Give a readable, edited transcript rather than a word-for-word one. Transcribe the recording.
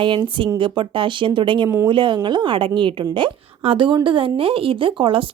Iron, zinc, potassium തുടങ്ങിയ മൂലകങ്ങളും അടങ്ങിയിട്ടുണ്ട്. അതുകൊണ്ട് തന്നെ ഇത്